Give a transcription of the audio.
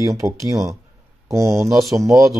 Um pouquinho com o nosso módulo.